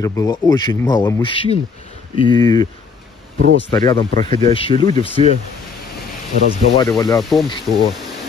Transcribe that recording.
Было очень мало мужчин, и просто рядом проходящие люди все разговаривали о том, что